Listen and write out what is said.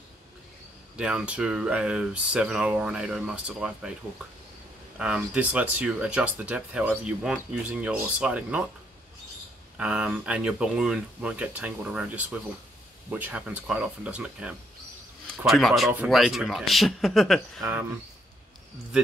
Down to a 7.0 or an 8.0 Mustad Livebait hook. This lets you adjust the depth however you want using your sliding knot, and your balloon won't get tangled around your swivel, which happens quite often, doesn't it, Cam? Quite often, way too much. The